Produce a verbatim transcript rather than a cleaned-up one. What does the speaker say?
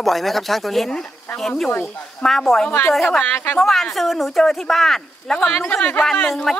บ่อยไหมครับช้างตัวนี้ เห็นเห็นอยู่มาบ่อยหนูเจอทั้งวันเมื่อวานซืนหนูเจอที่บ้าน แล้วก็รุ่งขึ้นอีกวันหนึ่งมา